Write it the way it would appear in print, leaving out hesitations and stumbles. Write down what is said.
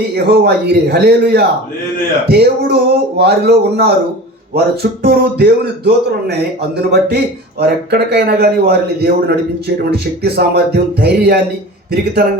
యెహోవా ఈరే. హల్లెలూయా. దేవుడు వారిలో ఉన్నారు, వారి చుట్టూరు దేవుని దూతలు ఉన్నాయి. అందును బట్టి వారు ఎక్కడికైనా కానీ వారిని దేవుడు నడిపించేటువంటి శక్తి, సామర్థ్యం, ధైర్యాన్ని, పిరికితనంగా.